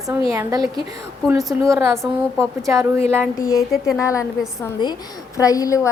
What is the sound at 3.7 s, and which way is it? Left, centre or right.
Speech, centre.